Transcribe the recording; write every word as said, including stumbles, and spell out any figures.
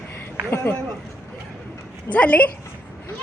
झाली.